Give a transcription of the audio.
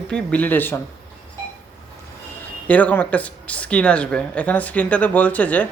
Validation, এরকম একটা screen আসবে। এখানে স্ক্রিনটাতে বলছে যে